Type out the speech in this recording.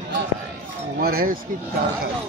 उम्र है इसकी 4 साल।